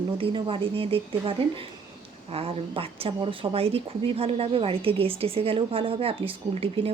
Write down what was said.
অন্যদিনও বাড়ি নিয়ে দেখতে পারেন। আর বাচ্চা বড় সবাইরই খুবই ভালো লাগবে। বাড়িতে গেস্ট এসে গেলেও ভালো হবে, আপনি স্কুল টিফিনে।